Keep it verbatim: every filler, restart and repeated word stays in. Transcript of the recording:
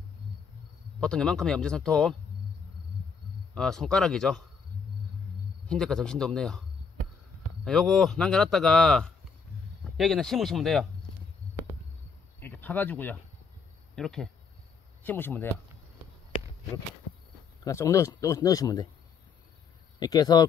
보통 요만큼의 엄지손톱, 어, 손가락이죠. 힘들까 정신도 없네요. 요거 남겨놨다가 여기는 심으시면 돼요. 이렇게 파가지고요. 이렇게 심으시면 돼요. 이렇게 그냥 쏙 넣, 넣, 넣으시면 돼. 이렇게 해서.